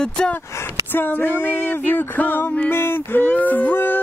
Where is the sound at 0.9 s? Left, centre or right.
Left.